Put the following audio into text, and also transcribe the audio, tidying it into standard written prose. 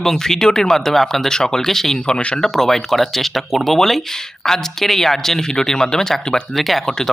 এবং ভিডিওটির মাধ্যমে আপনাদের সকলকে সেই ইনফরমেশনটা প্রোভাইড করার চেষ্টা করব বলেই আজকের এই আর্জেন্ট ভিডিওটির মাধ্যমে চাকরি প্রার্থীদেরকে একত্রিত।